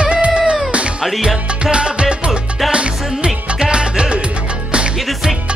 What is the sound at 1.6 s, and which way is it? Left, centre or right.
Music, right.